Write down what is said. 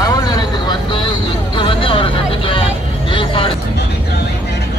காவல் நிலையத்துக்கு வந்து இங்க வந்து அவரை சந்திக்க ஏற்பாடு.